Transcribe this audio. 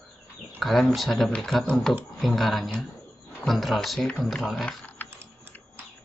Kalian bisa duplikat untuk lingkarannya, Ctrl C, Ctrl F.